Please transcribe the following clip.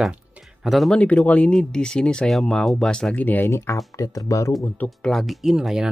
Nah teman-teman, di video kali ini di sini saya mau bahas lagi nih ya, ini update terbaru untuk plugin layanan.